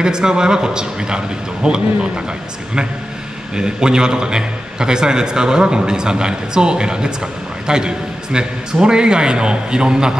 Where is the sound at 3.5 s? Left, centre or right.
Centre.